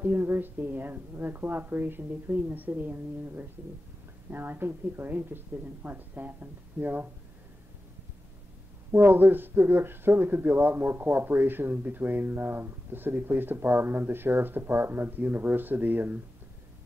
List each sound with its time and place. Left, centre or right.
0.0 s speech: right
8.9 s speech: right